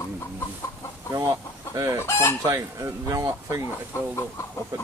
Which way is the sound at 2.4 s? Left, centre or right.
Right.